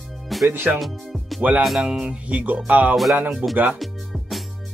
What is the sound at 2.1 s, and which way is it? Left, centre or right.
Music, right.